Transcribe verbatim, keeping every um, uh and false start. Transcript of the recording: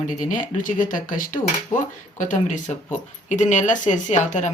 ರುಚಿಗೆ ತಕ್ಕಷ್ಟು ಉಪ್ಪು, ಕೊತ್ತಂಬರಿ ಸೊಪ್ಪು, ಇದನ್ನೆಲ್ಲ ಸೇರಿಸಿ ಯಾವ ಥರ.